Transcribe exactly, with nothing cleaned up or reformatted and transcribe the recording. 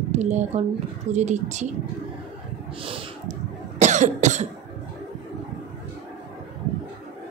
তুলে এখন পুজো দিচ্ছি।